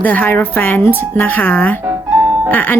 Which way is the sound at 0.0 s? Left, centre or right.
Left.